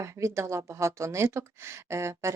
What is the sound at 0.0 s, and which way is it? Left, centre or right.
Speech, right.